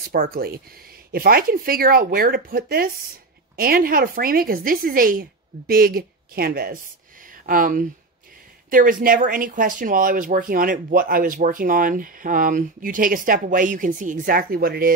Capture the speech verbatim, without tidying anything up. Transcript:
Sparkly. If I can figure out where to put this and how to frame it, because this is a big canvas. Um, there was never any question while I was working on it what I was working on. Um, you take a step away, you can see exactly what it is.